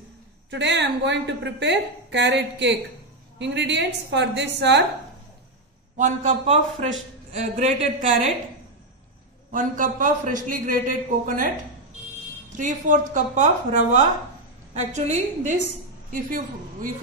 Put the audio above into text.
Today I am going to prepare carrot cake. Ingredients for this are 1 cup of fresh grated carrot, 1 cup of freshly grated coconut, 3/4 cup of rava. Actually this, if you